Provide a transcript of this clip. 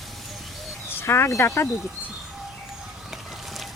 শাক ডাঁটা দিয়ে দিচ্ছি।